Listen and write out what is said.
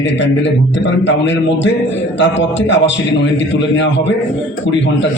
প্যান্ডেলে ঘুরতে পারেন টাউনের মধ্যে। তারপর থেকে আবার সেটি নো এন্ট্রি তুলে নেওয়া হবে 20 ঘন্টার।